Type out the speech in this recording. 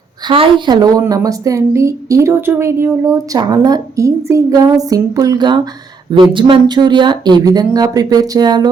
Hi, hello, నమస్తే అండి. ఈరోజు వీడియోలో చాలా ఈజీగా సింపుల్గా వెజ్ మంచూరియా ఏ విధంగా ప్రిపేర్ చేయాలో.